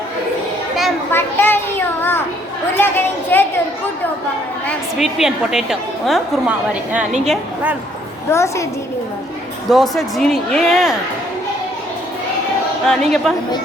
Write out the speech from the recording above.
Ma'am, பட்டாணியும் உருளைக்கிழங்கு சேர்த்து ஒரு கூட்டு வைப்பாங்க ma'am. Sweet pea and potato kurma மாதிரி. நீங்கள்? மேம், தோசை ஜீனி மேம். தோசை ஜீனி ஏன்? நீங்கப்பா?